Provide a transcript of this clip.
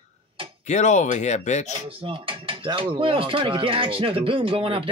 Get over here, bitch. That was Well, I was trying to get the action of the boom going up.